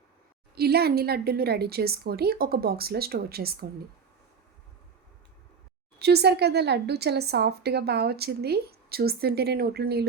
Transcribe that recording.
ఇలా అన్ని లడ్డూలు రెడీ చేసుకొని ఒక బాక్స్లో స్టోర్ చేసుకోండి. చూసారు కదా, లడ్డు చాలా సాఫ్ట్గా బాగా వచ్చింది. చూస్తుంటేనే నోట్లో నీళ్ళు.